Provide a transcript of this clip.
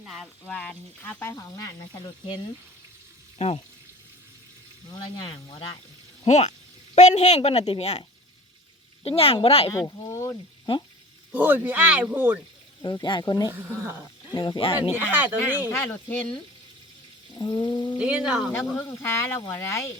น่ะ ว่าเอาไปห้องน้ำนะ สะดุดเข็น เอ้า ของละย่างบ่ได้ หัว เป็นแฮงปานนั้นติพี่อ้าย จนย่างบ่ได้พู้น พูน ฮะ พูน พี่อ้ายพูน เออ พี่อ้ายคนนี้ นึกว่าพี่อ้ายนี่ พี่อ้ายตัวนี้ ค่ารถเข็น เออ ได้ยินเหรอ แล้วครึ่งขาแล้วบ่ได้